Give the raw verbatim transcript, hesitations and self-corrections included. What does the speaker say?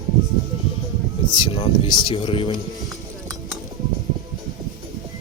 Ціна двісті гривень.